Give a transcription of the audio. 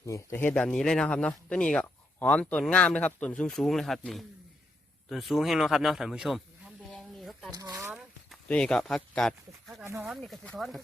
นี่จะเฮ็ดแบบนี้เลยนะครับเนาะตัวนี้ก็หอมต้นงามเลยครับต้นสูงๆเลยครับนี่ ต้นสูงแห้งเนาะครับเนาะท่านผู้ชม หอมแดงนี่ผักกาดหอม ตัวนี้ก็ผักกาด ผักกาดหอมนี่ก็สิถอน